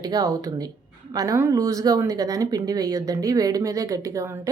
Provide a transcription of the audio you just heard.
అవుతుంది. మనం లూజ్గా ఉంది కదా అని పిండి వేయొద్దండి, వేడి మీదే గట్టిగా ఉంటే.